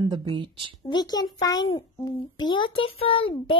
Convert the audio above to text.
The beach. We can find beautiful.